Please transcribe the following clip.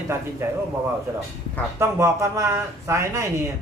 ตัดสินใจโอ้บ่เว้าซะดอก ครับ ต้องบอกกันว่าสายในนี่